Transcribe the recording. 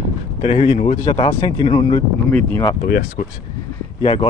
3 minutos, já tava sentindo no midinho a dor e as coisas. E agora.